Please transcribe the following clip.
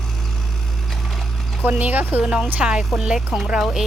คนนี้ก็คือน้องชายคนเล็กของเราเอง